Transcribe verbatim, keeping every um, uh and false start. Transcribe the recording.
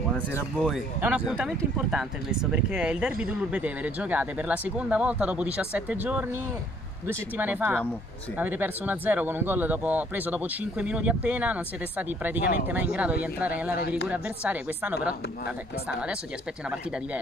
Buonasera a voi. È un appuntamento importante questo, perché è il derby dell'Urbetevere, giocate per la seconda volta dopo diciassette giorni. Due settimane fa sì. avete perso uno a zero con un gol dopo, preso dopo cinque minuti appena, non siete stati praticamente mai in grado di entrare nell'area di rigore avversaria. Quest'anno però, vabbè, quest'anno adesso ti aspetti una partita diversa.